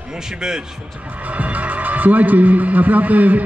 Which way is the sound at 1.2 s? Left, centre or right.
Right.